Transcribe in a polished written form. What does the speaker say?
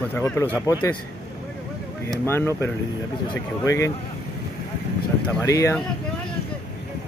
Contragolpe los Zapotes. Pide mano, pero el árbitro dice que jueguen. Santa María.